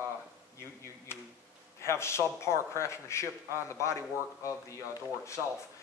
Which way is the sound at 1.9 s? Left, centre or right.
Left.